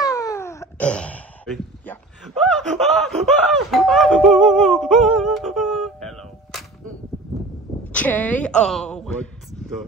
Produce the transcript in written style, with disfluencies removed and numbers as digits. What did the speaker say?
Yeah. Hello. K.O. What the?